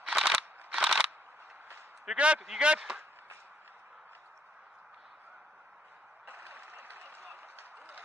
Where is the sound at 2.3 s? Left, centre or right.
Centre.